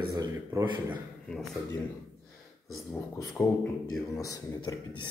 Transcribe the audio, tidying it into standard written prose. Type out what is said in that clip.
Резали профиля. У нас один с двух кусков, тут где у нас 1,50 м.